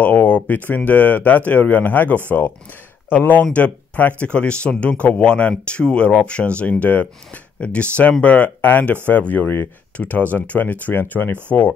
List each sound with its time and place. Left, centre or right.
0.0 s speech: left
9.3 s speech: left
9.9 s speech: left